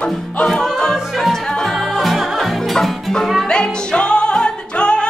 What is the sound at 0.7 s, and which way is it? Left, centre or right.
Music, centre.